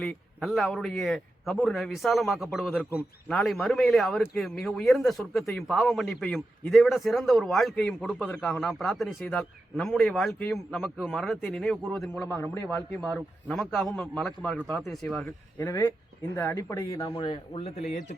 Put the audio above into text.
நல்ல அவருடைய கபூர் விசாலமாக்கப்படுவதற்கும் நாளை மறுமையிலே அவருக்கு மிக உயர்ந்த சொர்க்கத்தையும் பாவ மன்னிப்பையும் இதைவிட சிறந்த ஒரு வாழ்க்கையும் கொடுப்பதற்காக நாம் பிரார்த்தனை செய்தால் நம்முடைய வாழ்க்கையும் நமக்கு மரணத்தை நினைவு கூறுவதன் மூலமாக நம்முடைய வாழ்க்கை மாறும். நமக்காகவும் மலக்குமார்கள் பிரார்த்தனை செய்வார்கள். எனவே இந்த அடிப்படையை நாம் உள்ளத்தில் ஏற்று.